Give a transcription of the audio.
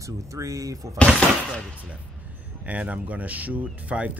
2, 3, 4, 5, 6 targets left. And I'm gonna shoot 5.